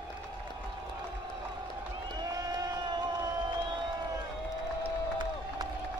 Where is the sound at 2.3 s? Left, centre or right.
Right.